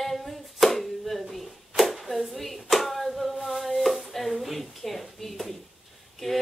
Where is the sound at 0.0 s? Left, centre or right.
Centre.